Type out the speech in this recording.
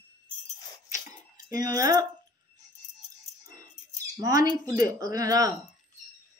என்னோட morning food, ஓகேங்களா?